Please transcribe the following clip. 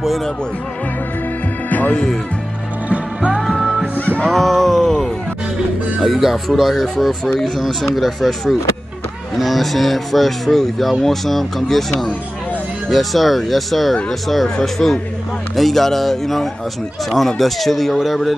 Boy, that boy. Oh yeah. Oh. You got fruit out here for real, for real. You know what I'm saying? Look at that fresh fruit. You know what I'm saying? Fresh fruit. If y'all want some, come get some. Yes, sir. Yes, sir. Yes, sir. Fresh fruit. Then you got, you know, I don't know if that's chili or whatever that